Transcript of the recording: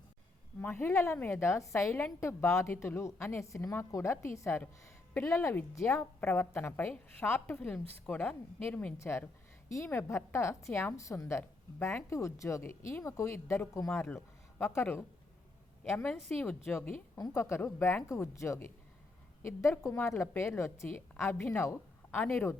మహిళల మీద సైలెంట్ బాధితులు అనే సినిమా కూడా తీశారు. పిల్లల విద్యా ప్రవర్తనపై షార్ట్ ఫిల్మ్స్ కూడా నిర్మించారు. ఈమె భర్త శ్యామ్ సుందర్ బ్యాంకు ఉద్యోగి. ఈమెకు ఇద్దరు కుమారులు. ఒకరు ఎంఎన్సి ఉద్యోగి, ఇంకొకరు బ్యాంకు ఉద్యోగి. ఇద్దరు కుమారుల పేర్లు వచ్చి అభినవ్, అనిరుద్.